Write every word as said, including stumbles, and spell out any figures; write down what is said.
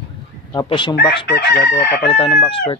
Tapos yung box perch, gagawa pa pala tayo ng box perch.